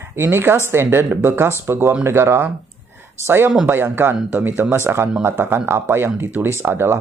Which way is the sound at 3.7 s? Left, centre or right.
Right.